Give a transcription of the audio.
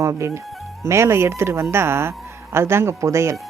அப்படின்னு. மேலே எடுத்துகிட்டு வந்தால் அதுதாங்க புதையல்.